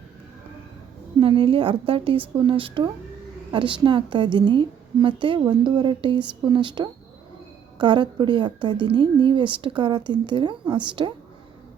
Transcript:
ನಾನಿಲ್ಲಿ ಅರ್ಧ ಟೀ ಸ್ಪೂನಷ್ಟು ಅರಿಶಿನ ಹಾಕ್ತಾಯಿದ್ದೀನಿ ಮತ್ತು 1.5 ಟೀ ಸ್ಪೂನಷ್ಟು ಖಾರದ ಪುಡಿ ಹಾಕ್ತಾಯಿದ್ದೀನಿ. ನೀವು ಎಷ್ಟು ಖಾರ ತಿಂತೀರೋ ಅಷ್ಟೇ.